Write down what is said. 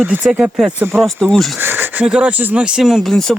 Люди, це капець, це просто ужас. Ми, коротше, з Максимом, блін,